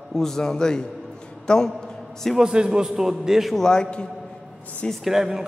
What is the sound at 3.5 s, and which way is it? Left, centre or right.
Speech, centre.